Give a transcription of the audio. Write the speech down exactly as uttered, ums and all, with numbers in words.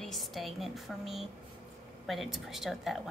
Stagnant for me, but it's pushed out that one.